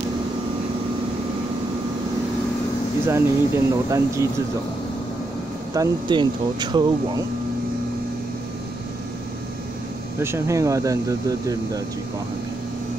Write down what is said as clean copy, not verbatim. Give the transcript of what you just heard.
1301电头单机制造，单电头车王。有相片我等这这点的激光。